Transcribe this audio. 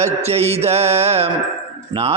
செய்த.